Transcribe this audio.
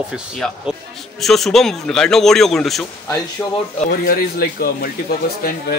Office. Yeah. So Shubham, right now what you are going to show? I'll show about over here is like a multi-purpose tent where